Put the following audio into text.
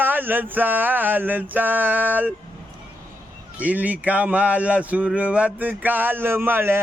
चाल चाल चाल, केली कामाला सुरुवात काल माळ्या.